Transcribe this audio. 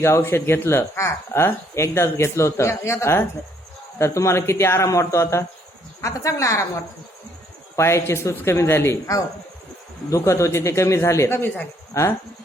औषध घेतलं? हा. आ? एकदाच घेतलं होतं? आ? एकदाच घेतलं. तर तुम्हाला किती आराम वाटतो आता? आता चांगला आराम वाटतो. पायाची सूज कमी झाली? हो. दुखत होते ते कमी झाले? कमी झाले. आ?